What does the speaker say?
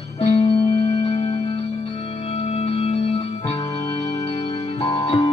(no speech)